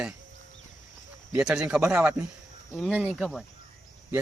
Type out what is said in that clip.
બેચરજીને ખબર આ વાતની? એમને નહીં ખબર.